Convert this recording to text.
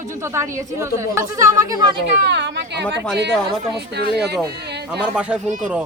পর্যন্ত দাঁড়িয়েছিল। বলছে যে আমাকে পানি আমাকে পানি দাও, আমাকে হসপিটালে নিয়ে যাও, আমার বাসায় ফোন করো।